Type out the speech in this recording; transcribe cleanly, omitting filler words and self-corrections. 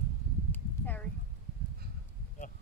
Harry.